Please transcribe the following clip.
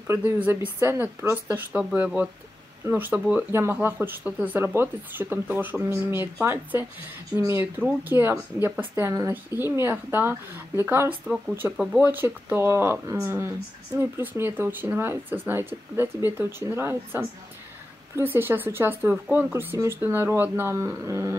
Продаю за бесценок, просто чтобы вот, ну, чтобы я могла хоть что-то заработать, с учетом того, что у меня не имеют пальцы, не имеют руки, я постоянно на химиях, да, лекарства, куча побочек, то, ну и плюс мне это очень нравится, знаете, когда тебе это очень нравится. Плюс я сейчас участвую в конкурсе международном.